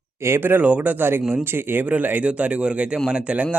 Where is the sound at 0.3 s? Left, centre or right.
Right.